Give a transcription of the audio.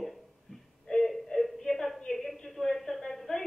Wie pan, nie wiem, czy tu SMS wejdzie.